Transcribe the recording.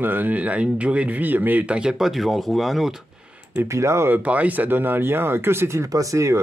a une durée de vie, mais t'inquiète pas, tu vas en trouver un autre. Et puis là, pareil, ça donne un lien. Que s'est-il passé?